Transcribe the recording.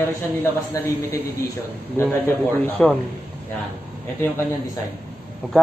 Meron siya nilabas na limited edition. Limited edition. Yan. Ito yung kanyang design.